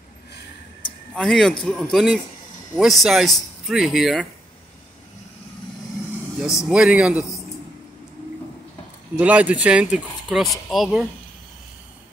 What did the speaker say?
I'm here on 20 West Side Street here. Just waiting on the light to change to cross over.